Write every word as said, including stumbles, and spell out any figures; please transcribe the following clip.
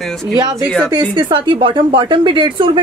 ये आप देख सकते हैं इसके साथ ही बॉटम बॉटम भी डेढ़ सौ रुपए।